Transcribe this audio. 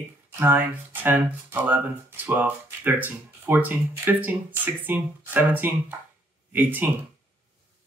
9, 10, 11, 12, 13, 14, 15, 16, 17, 18.